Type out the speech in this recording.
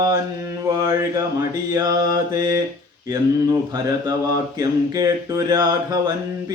വാഴ്ക മടിയാതെ എന്നു ഭരതവാക്യം കേട്ടു രാഘവൻ.